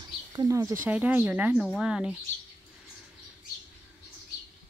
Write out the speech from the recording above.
ก็น่าจะใช้ได้อยู่นะหนูว่านี่